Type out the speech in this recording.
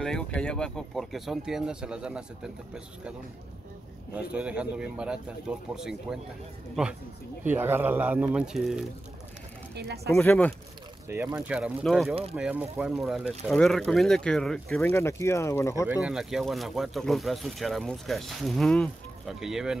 Le digo que allá abajo, porque son tiendas, se las dan a 70 pesos cada una. Las estoy dejando bien baratas, 2 por 50. Ah, y agárrala, no manches. ¿Cómo se llama? Se llaman charamuscas. No. Yo me llamo Juan Morales. A ver, recomiende que vengan aquí a Guanajuato. Que vengan aquí a Guanajuato a comprar sus charamuscas. Para que lleven.